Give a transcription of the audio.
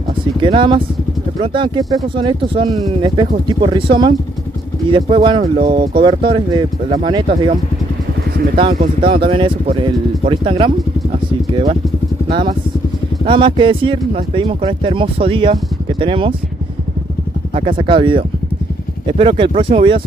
Así que nada más. Me preguntaban qué espejos son estos. Son espejos tipo rizoma. Y después, bueno, los cobertores de las manetas, digamos. Si me estaban consultando también eso por Instagram. Así que bueno, nada más. Nada más que decir. Nos despedimos con este hermoso día que tenemos. Acá se acaba el video. Espero que el próximo video